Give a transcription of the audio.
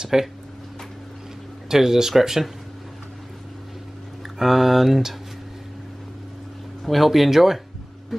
Recipe to the description, and we hope you enjoy.